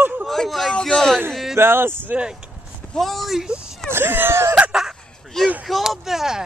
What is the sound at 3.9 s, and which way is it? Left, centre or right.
Speech, right.